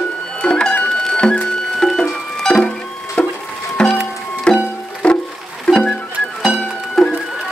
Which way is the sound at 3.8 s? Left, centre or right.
Centre.